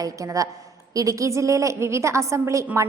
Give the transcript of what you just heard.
നയിക്കുന്നത്. ഇടുക്കി ജില്ലയിലെ വിവിധ അസംബ്ലി.